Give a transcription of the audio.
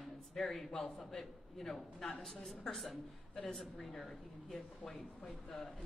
It's very well thought, but, you know, not necessarily as a person, but as a breeder, he had quite the